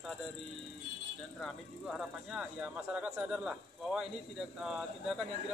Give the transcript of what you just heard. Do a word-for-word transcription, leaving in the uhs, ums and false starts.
Dari Danramil juga harapannya ya masyarakat sadarlah bahwa ini tidak uh, tindakan yang tidak.